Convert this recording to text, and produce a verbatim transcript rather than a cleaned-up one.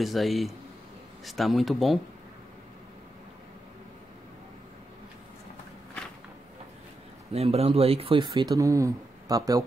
Aí está muito bom. Lembrando aí que foi feito num papel.